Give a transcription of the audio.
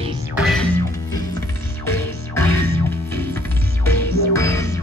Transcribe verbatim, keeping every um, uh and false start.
(no speech)